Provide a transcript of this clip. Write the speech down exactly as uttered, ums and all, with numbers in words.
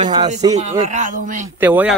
Es así. Te voy a